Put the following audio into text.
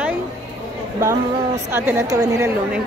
Vamos a tener que venir el lunes.